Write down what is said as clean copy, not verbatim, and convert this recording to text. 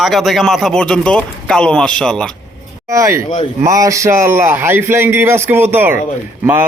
আগা থেকে মাথা পর্যন্ত কালো মাশাআল্লাহ। ভাই মাশাআল্লাহ, হাই ফ্লাইং গিরিবাজ কবুতর।